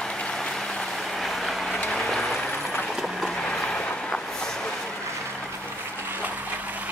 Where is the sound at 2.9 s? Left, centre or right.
Centre.